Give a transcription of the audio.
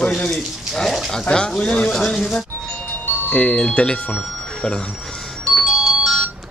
Acá o acá. El teléfono, perdón.